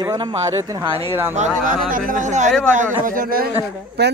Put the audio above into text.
മദ്യപാനം ആരോഗ്യത്തിന് ഹാനികരമാണ്.